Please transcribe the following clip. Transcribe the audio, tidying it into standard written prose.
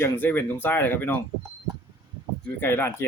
ยงเซเว่นตรงซ้ายเลยครับพี่น้อง อยู่ใกล้ร้านเจ